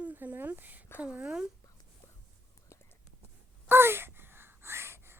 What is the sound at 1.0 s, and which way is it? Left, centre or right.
Speech, centre.